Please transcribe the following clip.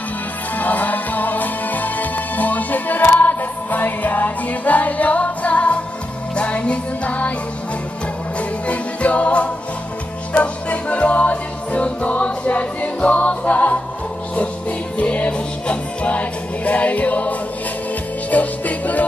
Молодой, может, радость твоя недалека, да не знаешь, чего ты ждешь. Что ж ты бродишь всю ночь одиноко, что ж ты девушкам спать не даешь, что ж ты бродишь?